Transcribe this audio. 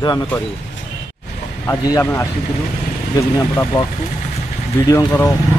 ଆମେ କରିବୁ। ଆଜି ଆମେ ଆସିଥିଲୁ ବେଗୁନିଆପଡ଼ା ବ୍ଲକକୁ ବିଡ଼ିଓଙ୍କର।